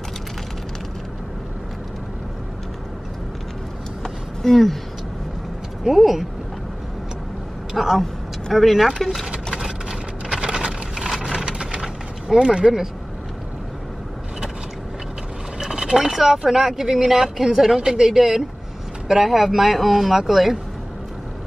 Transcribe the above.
Ooh. Uh-oh. Have any napkins? Oh my goodness. Points off for not giving me napkins. I don't think they did, but I have my own, luckily.